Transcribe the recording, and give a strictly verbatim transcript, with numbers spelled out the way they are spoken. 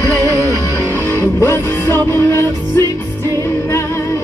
It was the summer of sixty-nine.